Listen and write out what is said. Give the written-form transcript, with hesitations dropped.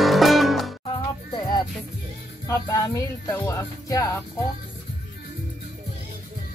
Jap te' a' tik, jap a' mil ta' wa' akcha' aqo.